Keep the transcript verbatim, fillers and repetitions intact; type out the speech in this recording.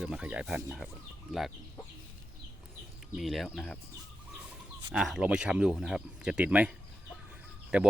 พื่อมาขยายพันธุ์นะครับราก มีแล้วนะครับ อ่ะลองมาชำดูนะครับ จะติดไหม แต่